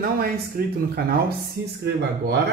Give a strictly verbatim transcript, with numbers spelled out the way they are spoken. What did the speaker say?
Não é inscrito no canal, se inscreva agora.